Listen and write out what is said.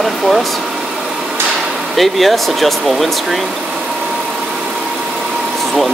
For us. ABS, adjustable windscreen. This is one.